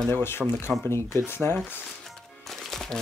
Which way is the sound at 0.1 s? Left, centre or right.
Left.